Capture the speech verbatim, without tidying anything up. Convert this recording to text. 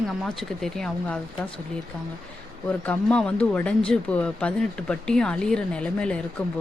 எங்கள் அம்மாச்சிக்கு தெரியும். அவங்க அதை தான் சொல்லியிருக்காங்க. ஒரு கம்மா வந்து உடஞ்சி இப்போ பதினெட்டு பட்டியும் அழியிற நிலமையில இருக்கும்போது.